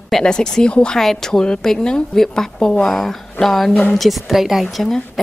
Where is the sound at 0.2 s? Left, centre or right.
Centre.